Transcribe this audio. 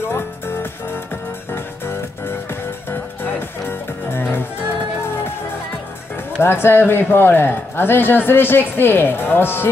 Backside free fall、 Ascension 360、惜しい。